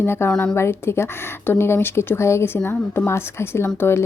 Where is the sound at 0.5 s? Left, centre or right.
Left.